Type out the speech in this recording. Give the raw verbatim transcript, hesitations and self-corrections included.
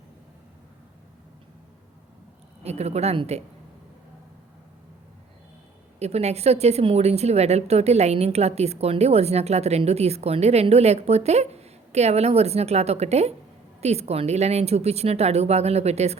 ఇక్కడ కూడా అంతే. ఇప్పుడు నెక్స్ట్ వచ్చేసి మూడు ఇంచులు వెడల్పుతోటి లైనింగ్ క్లాత్ తీసుకోండి, ఒరిజినల్ క్లాత్ రెండు తీసుకోండి. రెండు లేకపోతే కేవలం ఒరిజినల్ క్లాత్ ఒకటే తీసుకోండి. ఇలా నేను చూపించినట్టు అడుగు భాగంలో పెట్టేసుకుని.